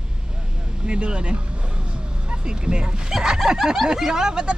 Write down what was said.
Ini dulu deh. Kasih gede. Ya Allah, betul.